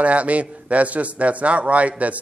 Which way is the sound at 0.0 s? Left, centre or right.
Right.